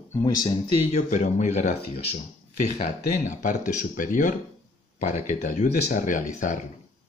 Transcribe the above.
Muy sencillo, pero muy gracioso. Fíjate en la parte superior para que te ayudes a realizarlo.